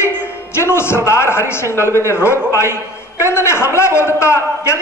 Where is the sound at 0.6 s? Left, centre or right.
Left.